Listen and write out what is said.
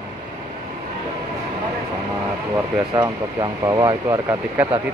Sangat luar biasa. Untuk yang bawah itu harga tiket tadi.